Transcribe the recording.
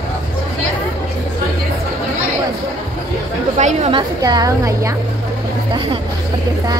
Bueno, mi papá y mi mamá se quedaron allá porque está.